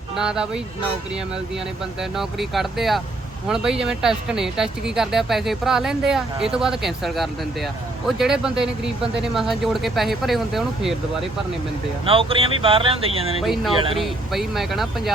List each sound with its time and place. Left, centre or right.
0.2 s speech: centre
2.0 s speech: centre
12.0 s speech: centre
13.4 s speech: centre